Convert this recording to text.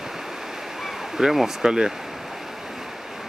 Прямо в скале.